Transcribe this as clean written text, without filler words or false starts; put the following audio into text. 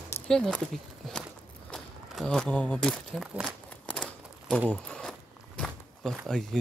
Here not big, big temple. Oh, but I.